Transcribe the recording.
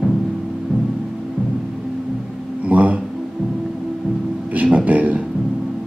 Moi, je m'appelle.